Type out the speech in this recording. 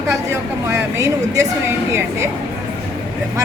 oncology యొక్క main ఉద్దేశం ఏంటి అంటే,